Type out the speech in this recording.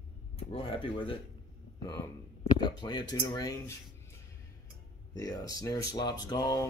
Real happy with it. Got plenty of tuna range. The snare slop's gone.